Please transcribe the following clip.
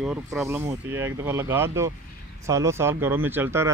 और प्रॉब्लम होती है। एक दफ़ा लगा दो, सालों साल घरों में चलता रहता।